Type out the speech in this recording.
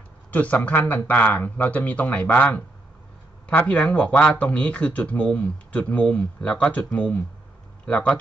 จุดสำคัญต่างๆ เราจะมีตรงไหนบ้าง ถ้าพี่แบงค์บอกว่าตรงนี้คือจุดมุม จุดมุม แล้วก็จุดมุม แล้วก็